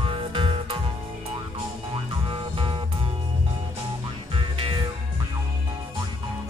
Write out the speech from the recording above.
(no speech)